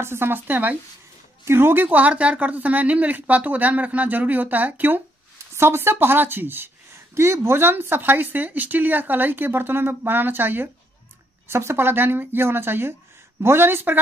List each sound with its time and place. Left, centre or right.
0.0 s speech: right